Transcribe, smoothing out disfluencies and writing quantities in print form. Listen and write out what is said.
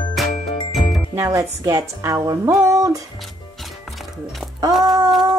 Now let's get our mold. Put all